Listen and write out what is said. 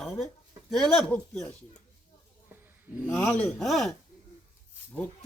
হবে, তেলে ভক্তি আসবে, নাহলে হ্যাঁ ভক্তি।